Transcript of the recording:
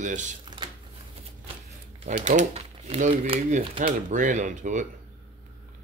This. I don't know if it even has a brand onto it.